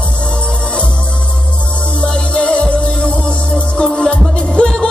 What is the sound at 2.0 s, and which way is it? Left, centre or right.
Music, left.